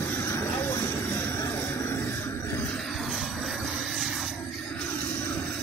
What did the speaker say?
I wouldn't let that go.